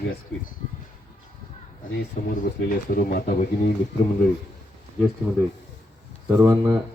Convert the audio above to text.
व्यासपीठ आणि समोर बसलेल्या सर्व माता भगिनी, मित्रमंडळी, ज्येष्ठ मंडळी, सर्वांना.